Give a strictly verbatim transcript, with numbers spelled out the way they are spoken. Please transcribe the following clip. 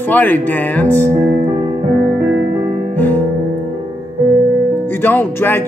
Friday dance. You don't drag.